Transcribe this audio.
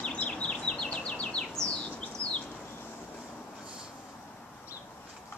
(no speech)